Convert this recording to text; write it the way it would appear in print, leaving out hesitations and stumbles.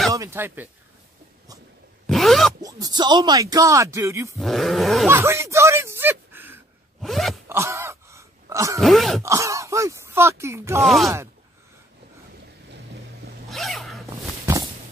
Don't even type it. Oh my god, dude, you. Why were you doing shit? Oh my fucking god.